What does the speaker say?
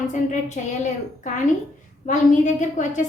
Concentrate చేయలేరు. కానీ వాళ్ళు మీ దగ్గరకు వచ్చే.